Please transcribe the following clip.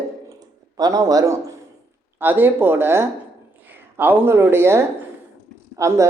பணம் வரும். அதே போல் அவங்களுடைய அந்த